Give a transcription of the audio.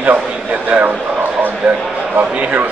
Helped me get that on deck. Being here with